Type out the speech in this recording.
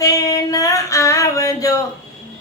ન આવજો.